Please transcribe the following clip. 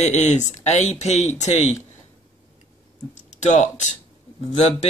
It is apt dot the.